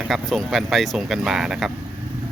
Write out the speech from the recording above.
นะครับส่งกันไปส่งกันมานะครับ